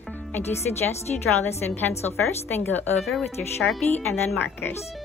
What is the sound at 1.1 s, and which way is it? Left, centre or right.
Speech, centre.